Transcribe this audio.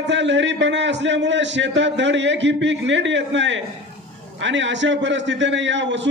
लहरीपणा असल्यामुळे शेतात धड एकही पीक नीट येत नाही आणि अशा परिस्थितीने या वसूल.